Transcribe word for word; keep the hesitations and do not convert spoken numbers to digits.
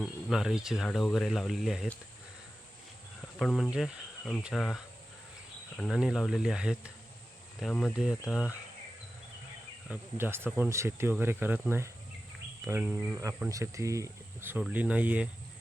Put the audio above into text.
नारळीची झाडं वगैरे लावलेली आहेत. आपण म्हणजे आमच्या अण्णांनी लावलेली आहेत. त्यामध्ये आता जास्त कोण शेती वगैरे करत नाही, पण आपण शेती सोडली नाही आहे.